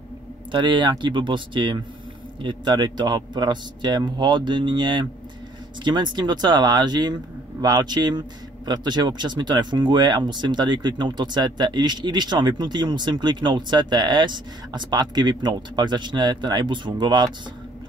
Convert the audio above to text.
Tady je nějaký blbosti, je tady toho prostě hodně. S tím docela válčím, protože občas mi to nefunguje a musím tady kliknout to CT, i když to mám vypnutý, musím kliknout CTS a zpátky vypnout, pak začne ten iBus fungovat.